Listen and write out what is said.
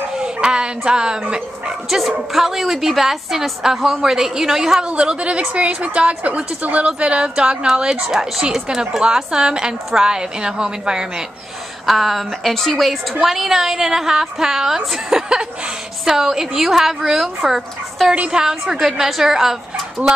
And just probably would be best in a home where they, you know, you have a little bit of experience with dogs, but with just a little bit of dog knowledge, she is going to blossom and thrive in a home environment. And she weighs 29 and a half pounds. So if you have room for 30 pounds for good measure of love,